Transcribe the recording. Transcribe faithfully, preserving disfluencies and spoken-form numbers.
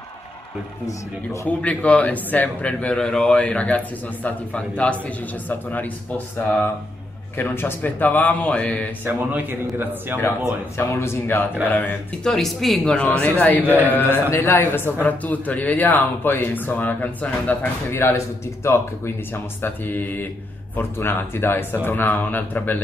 Il pubblico. Il pubblico è sempre il vero eroe, i ragazzi sono stati fantastici, c'è stata una risposta che non ci aspettavamo e siamo noi che ringraziamo Grazie, voi. Siamo lusingati Grazie. Veramente. I tori spingono nei live, nei live soprattutto, li vediamo, poi insomma la canzone è andata anche virale su TikTok, quindi siamo stati fortunati, dai, è stata una, un'altra bella